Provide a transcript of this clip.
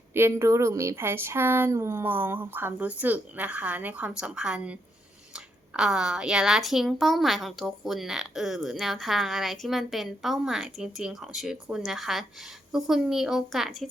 เรียนรู้หรือมี passion มุมมองของความรู้สึกนะคะ ในความสัมพันธ์ อย่าละทิ้งเป้าหมายของตัวคุณนะเออหรือแนวทางอะไรที่มันเป็นเป้าหมายจริง ๆ ของชีวิตคุณนะคะคือคุณมีโอกาสที่